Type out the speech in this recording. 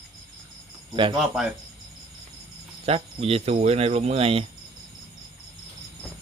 แต่ ก็ไป จักกูจะสู้ยังไงเราเมื่อย